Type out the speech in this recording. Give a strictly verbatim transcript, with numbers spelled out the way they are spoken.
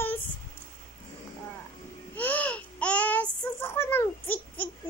Guys. Eh, gusto ko ng fit-fit.